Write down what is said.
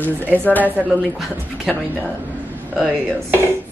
Entonces es hora de hacer los licuados porque ya no hay nada. Ay, Dios.